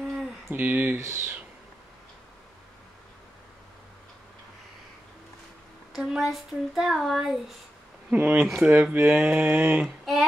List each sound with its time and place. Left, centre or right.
0.5 s speech: right
0.9 s speech: right
5.9 s speech: centre
8.1 s speech: right
9.8 s a sound: centre